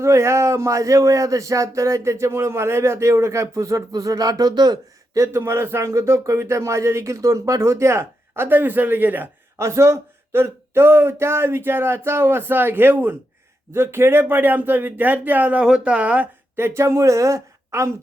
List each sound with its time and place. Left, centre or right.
0.0 s speech: right
5.1 s speech: right
9.6 s a man's voice: right; by 16.3 s centre
16.6 s speech: right